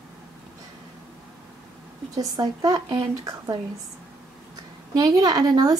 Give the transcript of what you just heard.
Just like that, and close. Now you're going to add another